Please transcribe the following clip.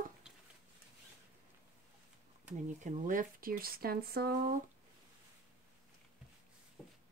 And then you can lift your stencil.